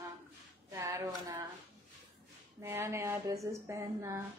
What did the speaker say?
तैयार होना, नया नया ड्रेसेस पहनना।